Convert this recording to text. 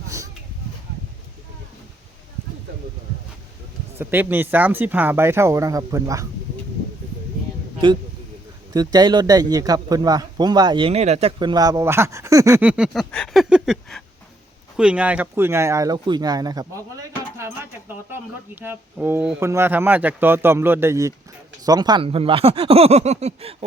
สเต็ปนี่35ใบเท่านะครับ เพิ่นว่า ถึกใจลดได้อีกครับเพิ่นว่า ผมว่าเองนี่แหละจักเพิ่นว่าบ่ว่า คุยง่ายครับคุยง่ายอายแล้วคุยง่ายนะครับ บอกมาเลยครับถามมาจากต่อต้อมรถอีกครับ โอ้เพิ่นว่าถ้ามาจากต่อต่อมรถได้อีก2,000เพิ่นว่า